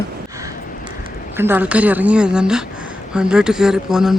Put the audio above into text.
കണ്ട ആൾക്കാർ ഇറങ്ങി വരുന്നുണ്ട്, വണ്ടിയോട്ട് കയറി പോകുന്നുണ്ട്.